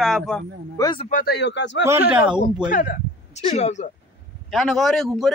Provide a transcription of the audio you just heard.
Hapa. Huwezi pata hiyo kazi. Wewe Kwenda umbwa hii. Kwenda. Chini kabisa. Yaani korekun.